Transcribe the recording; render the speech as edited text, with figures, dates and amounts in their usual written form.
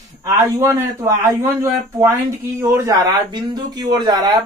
I1 है तो I1 जो है पॉइंट की ओर जा रहा है, बिंदु की ओर जा रहा है।